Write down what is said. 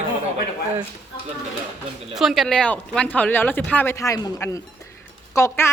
เออ เพื่อนกันแล้วเพื่อนกันแล้ว ชวนกันแล้ววันเขาแล้วเราสิพาไปถ่ายหมองอัน กอก้า